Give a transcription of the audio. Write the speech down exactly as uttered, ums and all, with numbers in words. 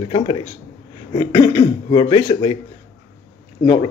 The companies, who are basically not